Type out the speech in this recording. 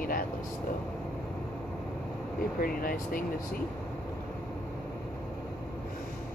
Atlas, though. Be a pretty nice thing to see.